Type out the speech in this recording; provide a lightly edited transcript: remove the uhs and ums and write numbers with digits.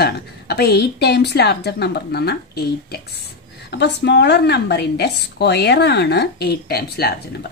ആണ്. അപ്പോൾ 8 times larger number എന്ന് പറഞ്ഞാൽ 8x. അപ്പോൾ സ്മോളർ നമ്പറിന്റെ സ്ക്വയർ ആണ് 8 times larger number.